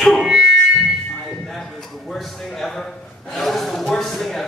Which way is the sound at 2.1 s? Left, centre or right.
Centre.